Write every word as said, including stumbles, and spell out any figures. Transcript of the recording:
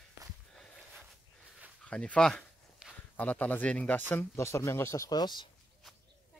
Ханифа, Алла Таала зээниңди ачсын. Достор менен коштошуп коебуз.